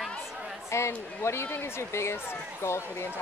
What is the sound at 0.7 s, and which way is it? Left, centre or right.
Speech, left.